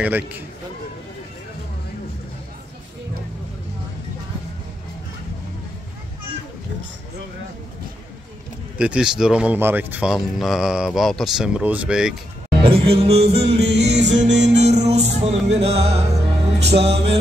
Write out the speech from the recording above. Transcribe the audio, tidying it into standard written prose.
Eigenlijk. Dit is de rommelmarkt van Boutersem Roosbeek. En ik wil me verliezen in de roes van een winnaar. Ik sta.